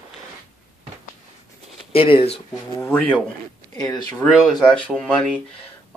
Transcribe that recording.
It is real. It is real. It's actual money.